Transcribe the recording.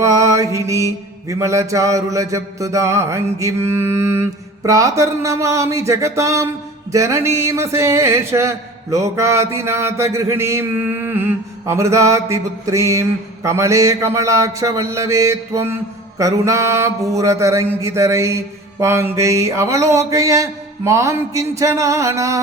Vahini விமலச்சாருலஜப்துதாங்கிம் பிராதர்நமாமி ஜகதாம் ஜனனீமசேஷ லோகாதிநாத கிருஹிணீம் அமிர்தாதிபுத்ரீம் கமலே கமலாட்சவல்லவே த்வம் கருணாபூரதரங்கிதரை வாங்கை அவலோகய மாம் கிஞ்சனானா.